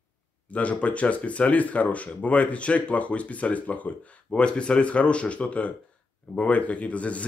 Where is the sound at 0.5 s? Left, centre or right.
Left.